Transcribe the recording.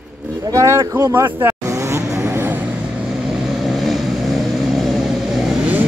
Look, I had a cool mustache.